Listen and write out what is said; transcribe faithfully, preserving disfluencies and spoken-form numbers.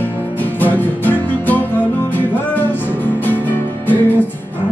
Une fois que tu te comptes à l'universo.